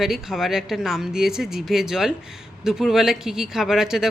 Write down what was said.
খাবারের একটা নাম দিয়েছে জিভে জল। দুপুরবেলা কী কী খাবার আছে?